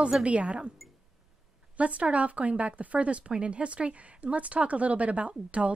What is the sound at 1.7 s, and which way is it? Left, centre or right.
Speech, right.